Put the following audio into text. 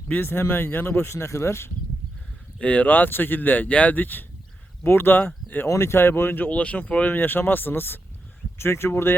Biz hemen yanı başına kadar rahat şekilde geldik. Burada 12 ay boyunca ulaşım problemi yaşamazsınız. Çünkü burada